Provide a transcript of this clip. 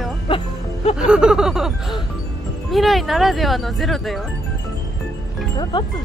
未来ならではのゼロだよ。それは罰。